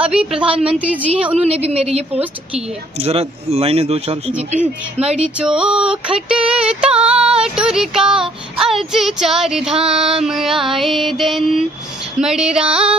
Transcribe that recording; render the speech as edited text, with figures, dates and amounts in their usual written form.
अभी प्रधानमंत्री जी हैं, उन्होंने भी मेरी ये पोस्ट की है। जरा लाइनें दो चार। जी। मड़ी चौखट ताटुर का अज चार धाम आए दिन, मड़े राम।